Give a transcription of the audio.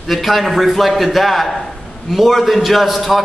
that kind of reflected that more than just talking.